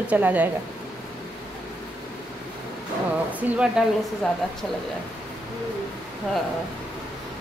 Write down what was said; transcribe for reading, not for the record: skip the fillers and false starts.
चला जाएगा। हाँ, सिल्वर डालने से ज़्यादा अच्छा लग रहा है। हाँ।